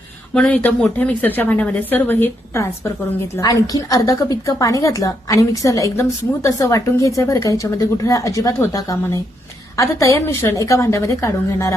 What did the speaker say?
म्हणून इथं मोठ्या मिक्सरच्या भांड्यामध्ये सर्व हे ट्रान्सफर करून घेतलं. आणखीन अर्धा कप इतकं पाणी घातलं आणि मिक्सरला एकदम स्मूथ असं वाटून घ्यायचंय बरं का. ह्याच्यामध्ये गुठळ्या अजिबात होता कामा नये. आता तयार मिश्रण एका भांड्यामध्ये काढून घेणार.